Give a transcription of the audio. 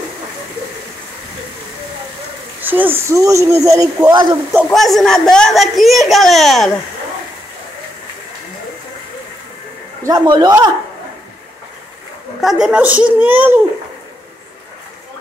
Jesus de misericórdia, eu tô quase nadando aqui, galera. Já molhou? Cadê meu chinelo?